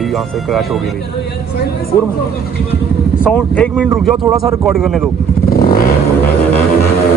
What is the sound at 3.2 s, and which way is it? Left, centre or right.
Speech, centre.